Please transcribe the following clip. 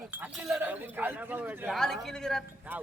அது இல்லடா, கால் கீழ. காலு கீழுகிற.